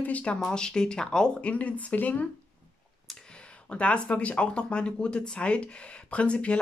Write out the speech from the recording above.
Der Mars steht ja auch in den Zwillingen. Und da ist wirklich auch nochmal eine gute Zeit, prinzipiell.